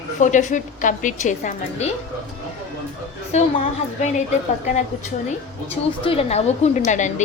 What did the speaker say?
Photoshoot complete చేసామండి. So మా husband అయితే పక్కన కూర్చొని చూస్తూ ఇలా నవ్వుకుంటున్నాడండి.